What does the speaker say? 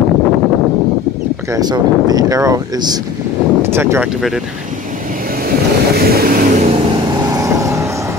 Okay, so the arrow is detector activated.